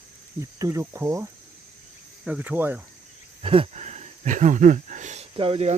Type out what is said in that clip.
잎도 좋고 이렇게 좋아요. 오늘 자, 어제.